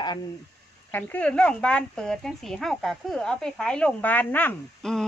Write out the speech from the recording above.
คันคือโรงพยาบาลเปิดจั่งซี้ เฮาก็คือเอาไปขายโรงพยาบาลนำ